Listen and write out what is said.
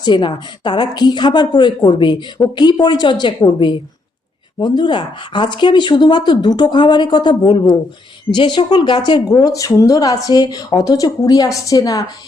না, তারা কি খাবার প্রয়োগ করবে ও কি পরিচর্যা করবে? বন্ধুরা, আজকে আমি শুধুমাত্র দুটো খাবারের কথা বলবো। যে সকল গাছের গ্রোথ সুন্দর আছে অথচ কুড়ি আসছে না।